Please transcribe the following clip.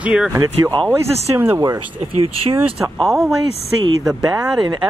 Here. And if you always assume the worst, if you choose to always see the bad in